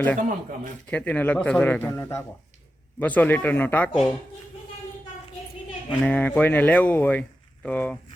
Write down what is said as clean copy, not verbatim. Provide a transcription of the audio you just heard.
તમામ કામ એમ. ખેતીને લગતા દરેક. ટાંકો. 200 લીટરનો ટાંકો અને કોઈને લેવું હોય તો.